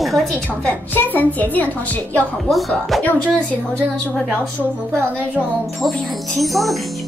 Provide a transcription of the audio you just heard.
科技成分，深层洁净的同时又很温和。用这个洗头真的是会比较舒服，会有那种头皮很轻松的感觉。